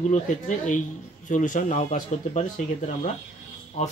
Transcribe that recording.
ক্ষেত্রে এই সলিউশন নাও কাজ করতে পারে, সেই ক্ষেত্রে আমরা।